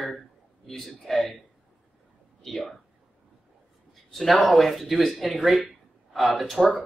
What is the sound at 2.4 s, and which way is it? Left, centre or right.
Speech, centre.